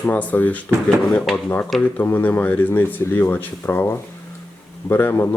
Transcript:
Пластмасові штуки, вони однакові, тому немає різниці, ліва чи права. Беремо.